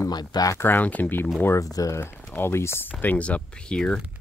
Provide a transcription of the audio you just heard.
My background can be more of all these things up here.